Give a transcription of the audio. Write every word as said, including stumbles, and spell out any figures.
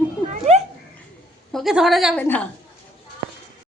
ওকে ধরা যাবে না।